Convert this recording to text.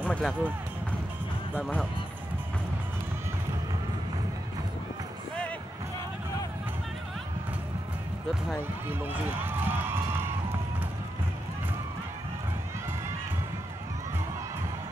Mạch lạc hơn. Đoàn Văn Hậu. Rất hay, Kim Bông Jin.